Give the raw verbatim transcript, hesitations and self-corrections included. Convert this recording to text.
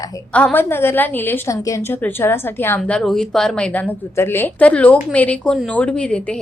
आहे. अहमदनगरला निलेश लंके यांच्या प्रचारासाठी आमदार रोहित पवार मैदानात उतरले, तर "लोग मेरे को नोट भी देते.